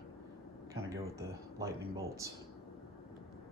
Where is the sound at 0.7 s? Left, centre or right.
Centre.